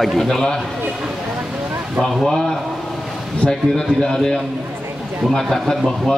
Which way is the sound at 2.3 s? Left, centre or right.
Centre.